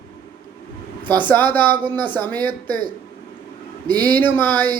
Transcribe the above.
ഫസാദാകുന്ന സമയത്ത് ദീനുമായി.